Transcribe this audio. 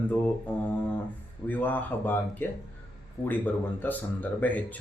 ಒಂದು ವಿವಾಹ ಭಾಗ್ಯ ಕೂಡಿ ಬರುವಂಥ ಸಂದರ್ಭ ಹೆಚ್ಚು.